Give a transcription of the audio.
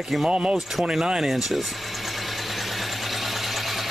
Vacuum almost 29 inches.